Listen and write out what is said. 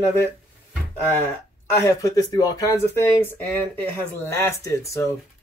Of it. I have put this through all kinds of things and it has lasted. So.